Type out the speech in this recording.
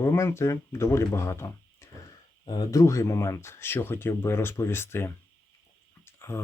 Елементи доволі багато. Другий момент, що хотів би розповісти.